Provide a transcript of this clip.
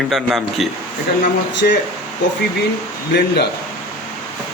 এটার নাম কি? এটার নাম হচ্ছে কফি বিন ব্লেন্ডার।